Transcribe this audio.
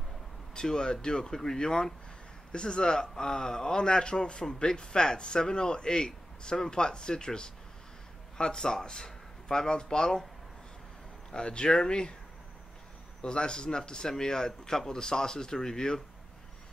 To do a quick review on. This is a all natural from Big Fat 708 7 pot citrus hot sauce, 5-ounce bottle. Jeremy was nice enough to send me a couple of the sauces to review.